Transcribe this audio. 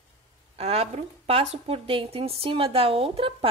Abro, passo por dentro em cima da outra